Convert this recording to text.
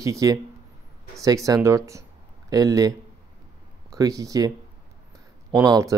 2 84 50 42 16.